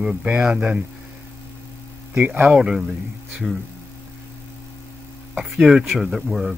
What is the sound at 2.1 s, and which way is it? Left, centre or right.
Speech, right.